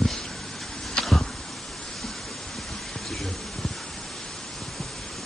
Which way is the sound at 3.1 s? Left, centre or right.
Centre.